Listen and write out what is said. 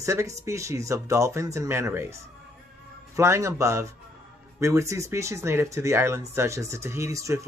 Specific species of dolphins and manta rays. Flying above, we would see species native to the island such as the Tahiti swift.